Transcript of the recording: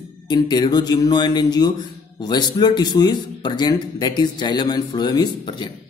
In pterido, gymno and angio, vascular tissue is present, that is xylem and phloem is present.